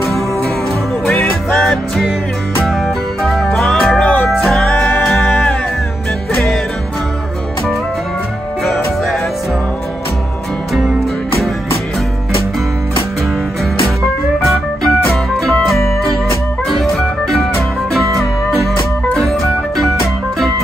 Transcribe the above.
With a tear, borrow time and pay tomorrow, 'cause that's all we're doing here.